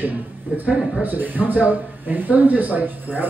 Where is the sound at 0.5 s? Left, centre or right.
Right.